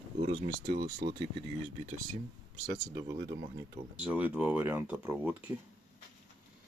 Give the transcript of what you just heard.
Розмістили слоти під USB та SIM, все це довели до магнітоли. Взяли два варіанти проводки.